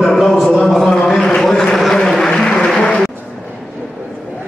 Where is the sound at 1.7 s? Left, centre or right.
Centre.